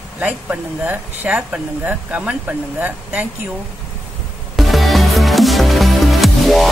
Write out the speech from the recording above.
Like பண்ணுங்க, share பண்ணுங்க, comment பண்ணுங்க. Thank you.